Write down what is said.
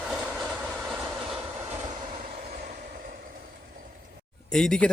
এইদিকে।